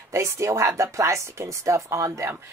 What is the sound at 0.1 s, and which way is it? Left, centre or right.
A woman's voice, right.